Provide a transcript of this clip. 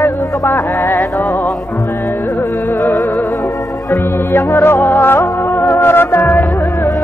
ក្បែរដងផ្លូវរៀងរាល់រដូវ។